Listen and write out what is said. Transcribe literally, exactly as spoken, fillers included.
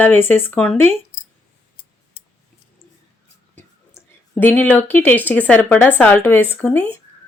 వేసేసుకోండి. దీనిలోకి టేస్ట్కి సరిపడా సాల్ట్ వేసుకుని.